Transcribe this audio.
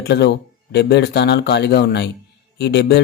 77 స్థానాలు ఖాళీగా ఉన్నాయి. ఈ 77.